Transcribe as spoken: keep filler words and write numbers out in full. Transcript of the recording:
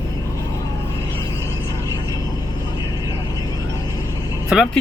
สำหรับ